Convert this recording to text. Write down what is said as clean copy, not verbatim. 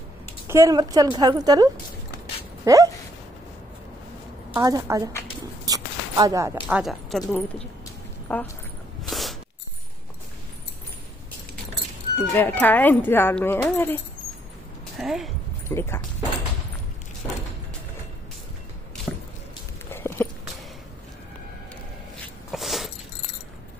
खेल मत, चल घर को चल। है आजा आजा आजा आजा आजा, चल दूंगी तुझे। आ बैठा है इंतजार में है मेरे, है लिखा।